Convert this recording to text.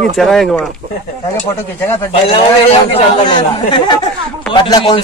खींचेगा एक बार। फोटो खींचेगा फिर बदला कौन।